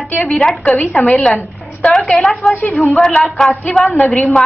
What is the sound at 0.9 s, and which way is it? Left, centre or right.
A woman's voice, left.